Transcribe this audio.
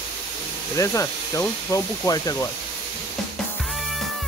Beleza? Então vamos pro corte agora.